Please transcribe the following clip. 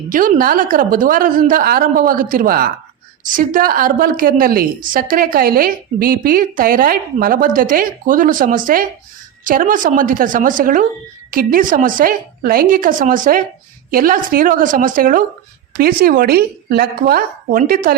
June 4ರ ಬುಧವಾರದಿಂದ ಆರಂಭವಾಗುತ್ತಿರುವ ಸಿದ್ಧ herbal ಕೇರ್ನಲ್ಲಿ ಸಕ್ಕರೆ ಕಾಯಿಲೆ, ಬಿಪಿ, ಥೈರಾಯ್ಡ್, ಮಲಬದ್ಧತೆ, ಕೂದಲು ಸಮಸ್ಯೆ, ಚರ್ಮ ಸಂಬಂಧಿತ ಸಮಸ್ಯೆಗಳು, ಕಿಡ್ನಿ ಸಮಸ್ಯೆ, ಲೈಂಗಿಕ ಸಮಸ್ಯೆ, ಎಲ್ಲ ಸ್ತ್ರೀರೋಗ ಸಮಸ್ಯೆಗಳು, ಪಿಸಿಒಡಿ, ಲಕ್ವ, ಒಂಟಿ ತಲೆ.